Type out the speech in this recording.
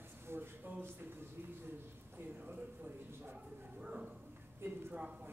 were exposed to diseases in other places like the New World didn't drop like